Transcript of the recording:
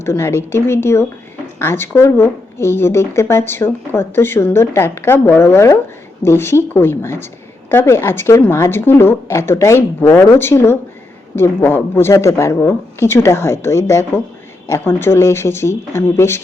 নতুন আরেকটি ভিডিও আজ করব। এই যে দেখতে পাচ্ছ কত সুন্দর টাটকা বড় বড় দেশি কই মাছ। তবে আজকের মাছগুলো এতটাই বড় ছিল যে বোঝাতে পারবো কিছুটা হয়তো। এই দেখো এখন চলে এসেছি আমি বেশ।